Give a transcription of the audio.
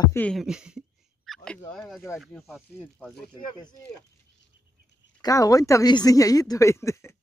Firme. Olha a gradinha facinha de fazer. Cá, onde tá a vizinha aí, doida?